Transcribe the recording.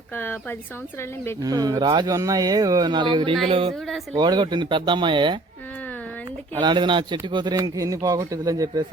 ఒక 10 సంవత్సరాలని పెట్టుకో. రాజు ఉన్నాయి 4-5 రింగులు ఓడగొట్టింది పెద్ద అమ్మాయి. అందుకే అలాంటిది నా చెట్టు కూతురు ఇంక ఎన్ని పోగొట్టింది అని చెప్పేసి.